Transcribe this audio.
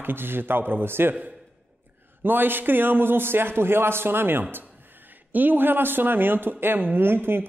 Marketing digital para você, nós criamos um certo relacionamento. E o relacionamento é muito importante.